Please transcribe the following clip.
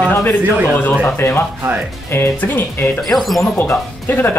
メダベルチを登場させます。はい。次に、エオスモンの効果、手札か